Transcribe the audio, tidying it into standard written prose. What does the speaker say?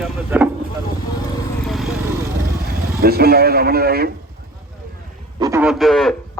বিসমিল্লাহির রহমানির রহিম। ইতিমধ্যে।